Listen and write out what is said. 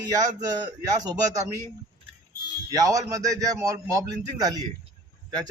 यासोबत आम्ही यावलमध्ये ज्या मॉब लिंचिंग झाली आहे. त्याच्या.